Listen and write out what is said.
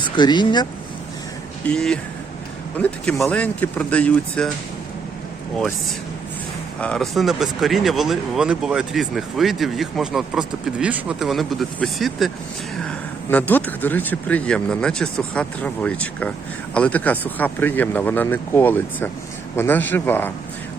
Коріння. І вони такі маленькі продаються. Ось. А рослина без коріння, вони бувають різних видів, їх можна от просто підвішувати, вони будуть висіти. На дотик, до речі, приємна, наче суха травичка. Але така суха приємна, вона не колиться, вона жива.